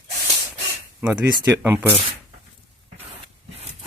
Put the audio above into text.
На 200 ампер.